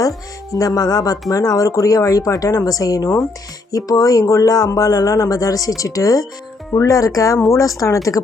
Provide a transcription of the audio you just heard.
இந்த மகாபத்மன். அவருக்குரிய வழிபாட்டை நம்ம செய்யணும். இப்போது இங்குள்ள அம்பாலெல்லாம் நம்ம தரிசிச்சுட்டு உள்ளே இருக்க மூலஸ்தானத்துக்கு.